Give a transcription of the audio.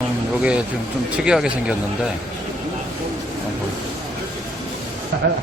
요게 지금 좀 특이하게 생겼는데 한번.